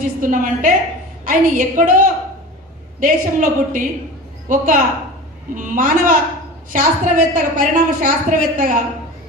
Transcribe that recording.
పూజిస్తున్నామంటే ఆయన ఎక్కడో దేశంలో పుట్టి ఒక మానవ శాస్త్రవేత్తగా, పరిణామ శాస్త్రవేత్తగా.